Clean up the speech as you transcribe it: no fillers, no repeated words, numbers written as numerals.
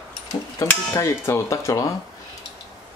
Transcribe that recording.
咁啲雞翼就得咗啦。